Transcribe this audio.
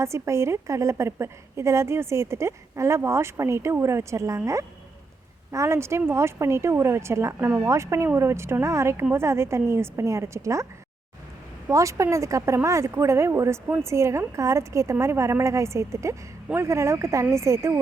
பாசிப்பயிறு, கடலைப்பருப்பு இதெல்லாத்தையும் சேர்த்துட்டு நல்லா வாஷ் பண்ணிவிட்டு ஊற வச்சிடலாங்க. 4-5 டைம் வாஷ் பண்ணிவிட்டு ஊற வச்சிடலாம். நம்ம வாஷ் பண்ணி ஊற வச்சிட்டோன்னா அரைக்கும் போது அதே தண்ணி யூஸ் பண்ணி அரைச்சிக்கலாம். வாஷ் பண்ணதுக்கப்புறமா அது கூடவே ஒரு ஸ்பூன் சீரகம், காரத்துக்கு ஏற்ற மாதிரி வரமிளகாய் சேர்த்துட்டு மூழ்கிற அளவுக்கு தண்ணி சேர்த்து.